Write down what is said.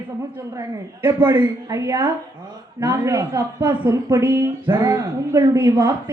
சொல்றாங்க. எப்படி? ஐயா, நாங்கள் எங்க அப்பா சொல்படி சரி. உங்களுடைய வார்த்தை.